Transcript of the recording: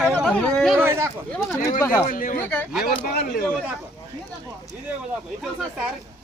तुम्हीच बघा. लेवल बघा ना, लेवल.